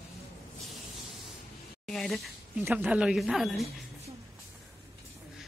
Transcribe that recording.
ꯉꯥꯏꯗ ꯅꯤꯡꯊꯝꯊꯥ ꯂꯣꯏꯈꯤꯕꯅ ꯍꯥꯜꯂꯅꯤ꯫